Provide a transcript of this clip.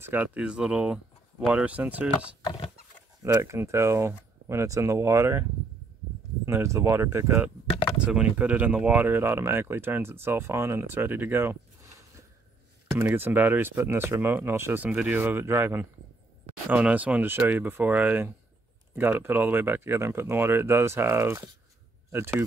It's got these little water sensors that can tell when it's in the water. And there's the water pickup. So when you put it in the water, it automatically turns itself on and it's ready to go. I'm gonna get some batteries put in this remote and I'll show some video of it driving. Oh, and I just wanted to show you before I got it put all the way back together and put in the water, it does have a 2